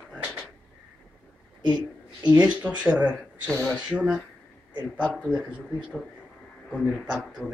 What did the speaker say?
Y esto se relaciona el pacto de Jesucristo con el pacto.